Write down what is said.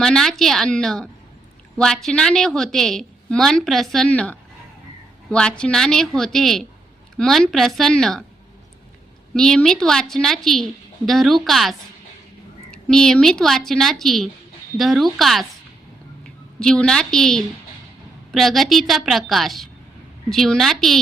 मनाचे अन्न. वाचनाने होते मन प्रसन्न. वाचनाने होते मन प्रसन्न. नियमित वाचनाची धरू कास. नियमित वाचनाची धरू कास. जीवनात येईल प्रगतीचा प्रकाश. जीवनात येईल.